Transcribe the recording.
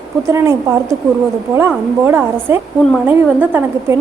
புத்திரனை பார்த்து கூறுவது போல அன்போடு, அரசே, உன் மனைவி வந்து தனக்கு பெண்